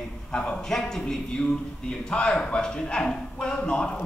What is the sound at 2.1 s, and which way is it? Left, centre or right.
Speech, left.